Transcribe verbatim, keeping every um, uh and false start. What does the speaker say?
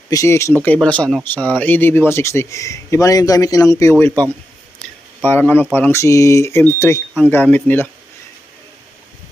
P C X, magkaiba na sa ano, sa A D B one sixty. Iba na yung gamit nilang fuel pump. Parang ano, parang si M three ang gamit nila.